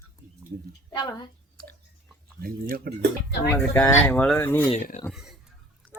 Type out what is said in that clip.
ચાલો. અમારે કાંઈ મળે નહીં.